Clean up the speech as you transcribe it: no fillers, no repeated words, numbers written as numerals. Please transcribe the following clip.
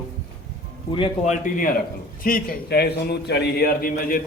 پوریاں کوالٹی دیاں رکھ لو۔ ٹھیک ہے جی۔ چاہے تہانوں 40,000 دی مل جے۔